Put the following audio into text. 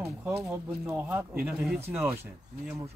خب، به ناحق. اینا که هیچی نداشتن. این یه مش.